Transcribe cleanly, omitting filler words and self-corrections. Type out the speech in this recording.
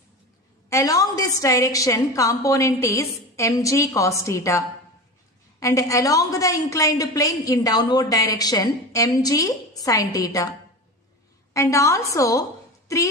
Along this direction component is mg cos theta, and along the inclined plane in downward direction mg sin theta. And also three